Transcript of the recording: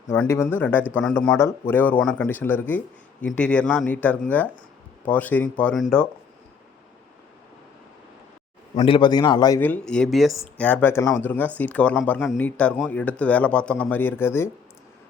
இந்த வண்டி வந்து 2012 மாடல், ஒரே ஒரு ஓனர் கண்டிஷனில் இருக்குது. இன்டீரியர்லாம் நீட்டாக இருக்குங்க. Power steering, power window. வண்டியில் பார்த்தீங்கன்னா alloy wheel, ABS, airbag எல்லாம் வந்துருங்க. சீட் கவர்லாம் பாருங்கள், நீட்டாக இருக்கும். எடுத்து வேலை பார்த்தவங்க மாதிரியே இருக்காது.